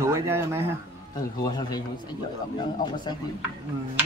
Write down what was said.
រួចហើយណា ទៅរួចហើយស្អីអុកសេះទៀត។